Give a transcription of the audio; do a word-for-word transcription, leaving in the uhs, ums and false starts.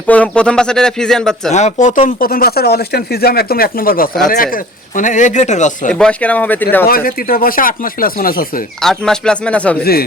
প্রথম প্রথম বাচ্চাটা এটা ফ্রিজিয়ান বাচ্চা। হ্যাঁ, প্রথম প্রথম বাচ্চার হলস্টাইন ফ্রিজিয়ান একদম এক নম্বর বাচ্চা, মানে আচ্ছা। এক- মানে এ গ্রেডের বাচ্চা। এই বয়স কেরম হবে তিনটা বাচ্চা? বয়সে তিনটা বয়সে আট মাস প্লাস মাইনাস আছে। আট মাস প্লাস মাইনাস হবে। জি।